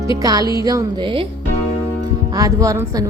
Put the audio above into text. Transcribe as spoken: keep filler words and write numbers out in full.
ఇది ఖాళీగా ఉంది. ఆదివారం, శనివారం.